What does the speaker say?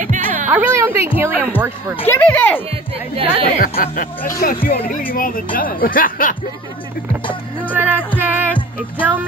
I really don't think helium works for me. Give me this! It doesn't. That's because you on helium all the time. What I said, it don't.